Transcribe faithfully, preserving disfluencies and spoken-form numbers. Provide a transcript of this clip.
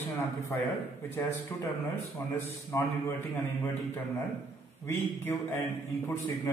Amplifier, which has two terminals, one is non-inverting and inverting terminal. We give an input signal.